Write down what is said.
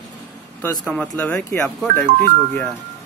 तो इसका मतलब है कि आपको डायबिटीज हो गया है।